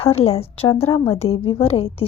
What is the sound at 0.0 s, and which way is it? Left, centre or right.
A woman's voice, left.